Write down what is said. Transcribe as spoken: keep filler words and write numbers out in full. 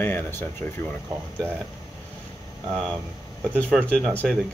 Man, essentially, if you want to call it that. Um, but this verse did not say that.